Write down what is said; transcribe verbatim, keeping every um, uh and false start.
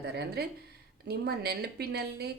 ಇದ್ದಾರೆ. ಅಂದರೆ ನಿಮ್ಮ ನೆನಪಿನಲ್ಲೇ.